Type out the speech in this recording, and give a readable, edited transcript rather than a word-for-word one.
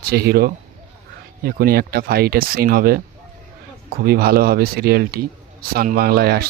Hero. এখনই একটা ফাইটের scene হবে, খুবই ভালো হবে সিরিয়ালটি, সান বাংলায় আসছে।